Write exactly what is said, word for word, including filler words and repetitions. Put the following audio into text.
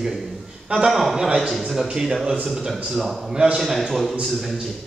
一个原因。那当然我们要来解这个 k 的二次不等式哦，我们要先来做因式分解。